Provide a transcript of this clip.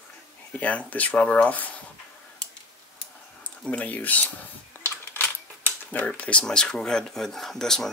Yank this rubber off. I'm gonna replace my screw head with this one.